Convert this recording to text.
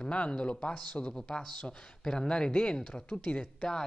Fermandolo passo dopo passo per andare dentro a tutti i dettagli.